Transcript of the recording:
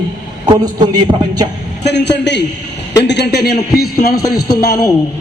కొలుస్తుంది ఈ ప్రపంచం. అనుసరించండి, ఎందుకంటే నేను క్రీస్తును అనుసరిస్తున్నాను.